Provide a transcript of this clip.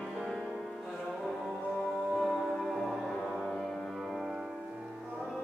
At all.